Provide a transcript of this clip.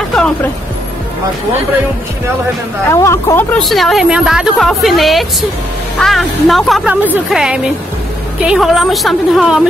Compra. Uma compra e um chinelo remendado. É uma compra, um chinelo remendado com alfinete. Ah, não compramos o creme. Porque enrolamos tanto, enrolamos.